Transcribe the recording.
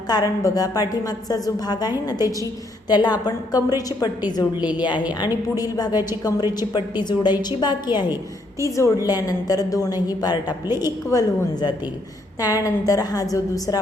कारण बघा, पाठीमागचा जो भाग आहे ना त्याला आपण कमरेची पट्टी जोडलेली आहे आणि पुढील भागाची कमरेची पट्टी जोडायची बाकी आहे. ती जोडल्यानंतर दोनही पार्ट आपले इक्वल होऊन जातील. त्यानंतर हा जो दुसरा